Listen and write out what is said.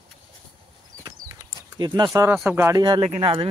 इतना सारा सब गाड़ी है लेकिन आदमी।